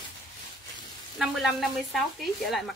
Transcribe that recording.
55 56 kg trở lại mặc.